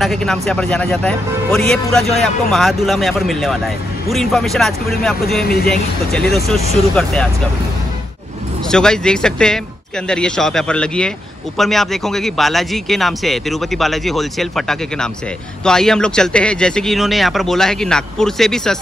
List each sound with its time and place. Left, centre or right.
0.0 s a man's voice: centre
5.4 s speech: left
5.7 s a man's voice: centre
8.6 s a man's voice: centre